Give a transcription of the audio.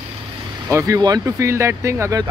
और if you want to feel that thing, अगर